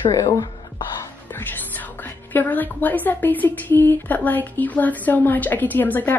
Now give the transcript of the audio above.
True. Oh, they're just so good. If you're ever like, what is that basic tee that like you love so much? I get DMs like that.